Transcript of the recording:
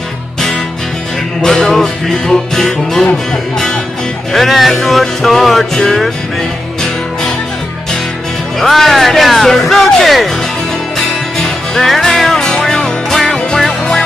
And well, those people keep moving, and that's what tortures me. All right, now, Suki.